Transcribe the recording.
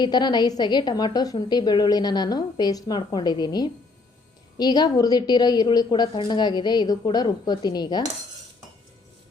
ಈ ಥರ ನೈಸಾಗಿ ಟೊಮಾಟೊ, ಶುಂಠಿ, ಬೆಳ್ಳುಳ್ಳಿನ ನಾನು ಪೇಸ್ಟ್ ಮಾಡ್ಕೊಂಡಿದ್ದೀನಿ. ಈಗ ಹುರಿದಿಟ್ಟಿರೋ ಈರುಳ್ಳಿ ಕೂಡ ತಣ್ಣಗಾಗಿದೆ, ಇದು ಕೂಡ ರುಬ್ಕೋತೀನಿ ಈಗ.